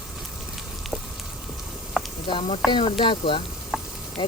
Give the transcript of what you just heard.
ಈಗ ಮೊಟ್ಟೆನ ಒಡೆದು ಹಾಕುವ.